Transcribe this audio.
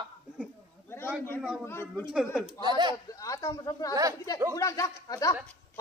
आता हम सब, जा, जा।